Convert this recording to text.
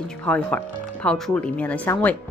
进去泡一会儿，泡出里面的香味。